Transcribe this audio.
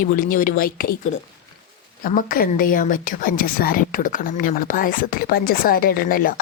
പൊളിഞ്ഞ് ഒരു വൈക്കൈക്കണ്. നമുക്ക് എന്ത് ചെയ്യാൻ പറ്റും? പഞ്ചസാര ഇട്ട് കൊടുക്കണം. നമ്മൾ പായസത്തിൽ പഞ്ചസാര ഇടണമല്ലോ.